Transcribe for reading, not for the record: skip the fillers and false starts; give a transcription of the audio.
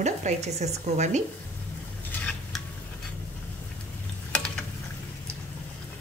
కూడా ఫ్రై చేసేసుకోవాలి.